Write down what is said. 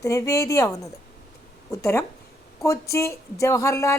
വേദിയാവുന്നത്? ഉത്തരം: കൊച്ചി ജവഹർലാൽ.